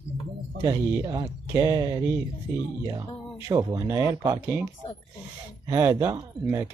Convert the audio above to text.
تهيئة كارثية. شوفوا هنايا ال parking، هذا المكان.